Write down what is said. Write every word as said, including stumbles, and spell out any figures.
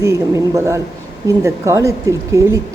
ஐதீகம் என்பதால் இந்த காலத்தில் கேலி.